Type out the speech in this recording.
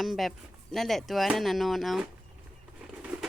แบบนั่นแหละ ตัวนั่นน่ะนอนเอา